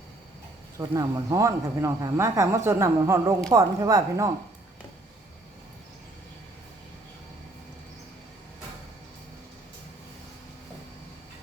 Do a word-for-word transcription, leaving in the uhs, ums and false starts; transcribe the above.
สดน้ำมันฮ้อนค่ะพี่น้องค่ะมาค่ะมาสดน้ำมันฮ้อนลงพอดพี่ว่าพี่น้อง